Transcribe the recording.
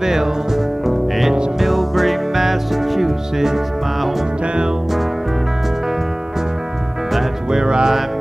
It's Millbury, Massachusetts, my hometown. That's where I